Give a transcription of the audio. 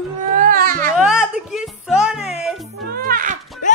Mano, que sono é esse?